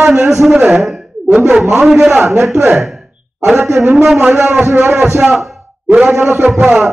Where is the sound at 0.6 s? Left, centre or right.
Centre.